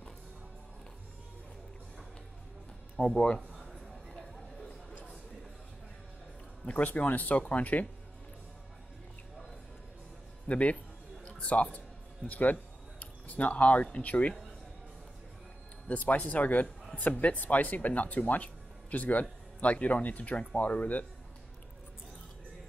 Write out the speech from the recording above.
Oh boy. The crispy one is so crunchy. The beef, it's soft, it's good. It's not hard and chewy. The spices are good. It's a bit spicy, but not too much, which is good. Like, you don't need to drink water with it.